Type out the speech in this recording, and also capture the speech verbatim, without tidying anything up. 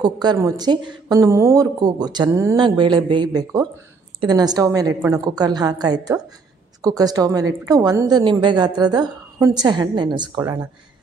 Cooker ಮುಚ್ಚಿ ಒಂದು ಮೂರು ಕೂಗು ಚೆನ್ನಾಗಿ ಬೇಳೆ ಬೇಯಬೇಕು. ಇದನ್ನು ಸ್ಟವ್ ಮೇಲೆ ಇಟ್ಕೊಂಡು ಕುಕ್ಕರ್ಲಿ ಹಾಕಾಯಿತು. ಕುಕ್ಕರ್ ಸ್ಟವ್ ಮೇಲೆ ಇಟ್ಬಿಟ್ಟು ಒಂದು ನಿಂಬೆ ಗಾತ್ರದ ಹುಣಸೆ ಹಣ್ಣು ನೆನೆಸ್ಕೊಳ್ಳೋಣ.